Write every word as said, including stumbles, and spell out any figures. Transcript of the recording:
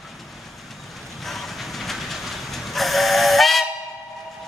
(no speech)